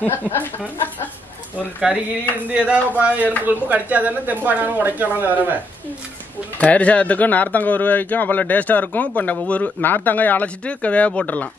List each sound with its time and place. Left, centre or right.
0.0 s speech: left
2.4 s a sound: centre
3.4 s a woman's voice: centre
6.6 s speech: centre